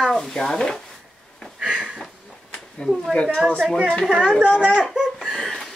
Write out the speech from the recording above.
You got it? And you Oh my gosh, gotta tell us 1, I can't 2, 3, okay? handle it.